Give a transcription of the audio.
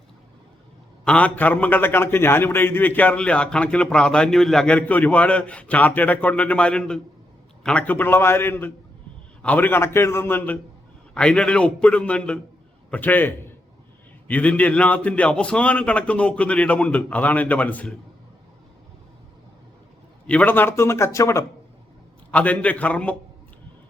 ആ കർമ്മങ്ങളുടെ കണക്ക് ഞാനിവിടെ എഴുതി വെക്കാറില്ല. ആ കണക്കിന് പ്രാധാന്യമില്ല. അങ്ങനെയൊക്കെ ഒരുപാട് ചാർട്ടേഡ് അക്കൗണ്ടന്റുമാരുണ്ട്, കണക്ക് പിള്ളമാരുണ്ട്, അവർ കണക്കെഴുതുന്നുണ്ട്, അതിന്റെ ഇടയിൽ ഒപ്പിടുന്നുണ്ട്. പക്ഷേ ഇതിന്റെ എല്ലാത്തിന്റെ അവസാനം കണക്ക് നോക്കുന്നൊരിടമുണ്ട്. അതാണ് എന്റെ മനസ്സിൽ. ഇവിടെ നടത്തുന്ന കച്ചവടം അതെന്റെ കർമ്മം.